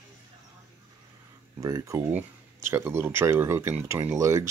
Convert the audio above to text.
Very cool. It's got the little trailer hook in between the legs.